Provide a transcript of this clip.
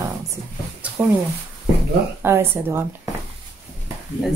C'est trop mignon. Ah ouais, c'est adorable.